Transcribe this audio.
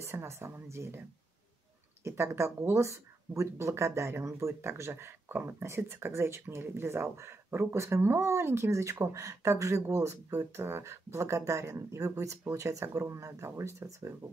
На самом деле. И тогда голос будет благодарен, он будет также к вам относиться, как зайчик мне лизал руку своим маленьким язычком, также и голос будет благодарен, и вы будете получать огромное удовольствие от своего.